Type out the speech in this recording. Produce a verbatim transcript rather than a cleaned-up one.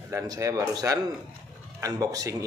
Dan saya barusan unboxing.